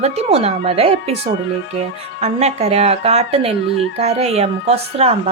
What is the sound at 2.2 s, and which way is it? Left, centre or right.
A woman's voice, right.